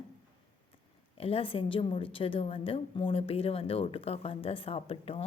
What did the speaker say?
எல்லாம் செஞ்சு முடித்ததும் வந்து 3 பேரும் வந்து ஒட்டுக்கா உட்காந்து தான் சாப்பிட்டோம்.